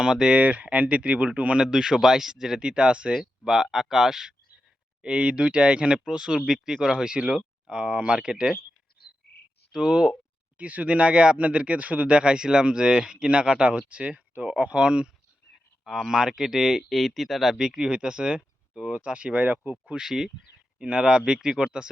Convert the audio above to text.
আমাদের অ্যান্টি 222 মানে 222 যেটা তিতা আছে বা আকাশ, এই দুইটা এখানে প্রচুর বিক্রি করা হয়েছিল মার্কেটে। তো কিছুদিন আগে আপনাদেরকে শুধু দেখাইছিলাম যে কেনাকাটা হচ্ছে, তো এখন মার্কেটে এই তিতাটা বিক্রি হইতাছে। তো চাষি ভাইরা খুব খুশি, ইনারা বিক্রি করতেছে।